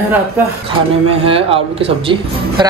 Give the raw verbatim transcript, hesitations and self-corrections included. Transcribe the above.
रात का खाने में है आलू की सब्जी।